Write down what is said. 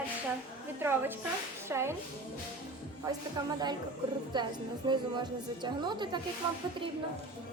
Вітровочка, Shein. Ось така моделька крутезна. Знизу можна затягнути так, як вам потрібно.